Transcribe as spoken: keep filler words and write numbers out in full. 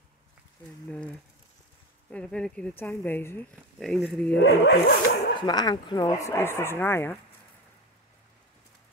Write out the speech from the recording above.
En uh, ja, daar ben ik in de tuin bezig. De enige die uh, me aanknalt is dus Raya.